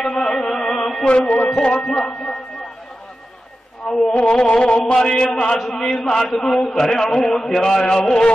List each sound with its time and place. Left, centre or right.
0.0 s music: centre
1.2 s music: left
1.8 s a man's voice: centre
3.8 s a man's voice: centre
4.2 s a sound: left
5.0 s a man's voice: centre